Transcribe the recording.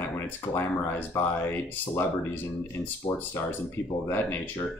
When it's glamorized by celebrities and sports stars and people of that nature.